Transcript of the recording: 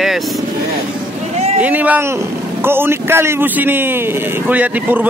Yes. Ini Bang, kok unik kali bus ini kulihat di Purba.